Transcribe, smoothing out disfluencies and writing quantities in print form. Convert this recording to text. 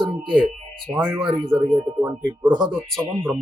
స్వామివారికి జరిగేటటువంటి బృహదోత్సవం.